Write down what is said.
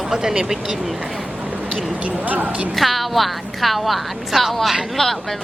ก็จะเน้นไปกินค่ะ กินกินกินกิน ข้าวหวานข้าวหวานข้าวหวานสลับไป